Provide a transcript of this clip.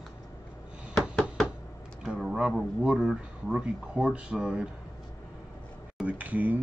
Got a Robert Woodard, rookie courtside for the Kings.